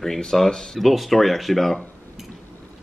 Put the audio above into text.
Green sauce. A little story actually about